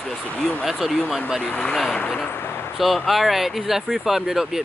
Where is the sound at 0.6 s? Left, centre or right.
Centre.